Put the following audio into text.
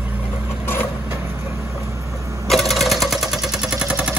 (no speech)